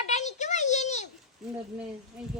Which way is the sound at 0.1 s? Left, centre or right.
Left.